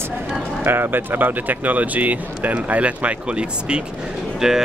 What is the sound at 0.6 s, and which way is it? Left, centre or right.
Speech, right.